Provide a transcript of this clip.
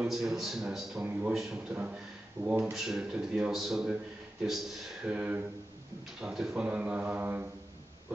Ojca i od Syna jest tą miłością, która łączy te dwie osoby. Jest antyfona na